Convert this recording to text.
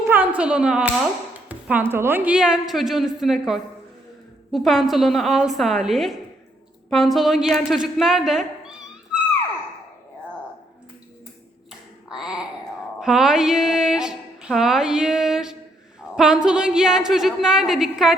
Pantolonu al. Pantolon giyen çocuğun üstüne koy. Bu pantolonu al Salih. Pantolon giyen çocuk nerede? Hayır. Hayır. Pantolon giyen çocuk nerede? Dikkat.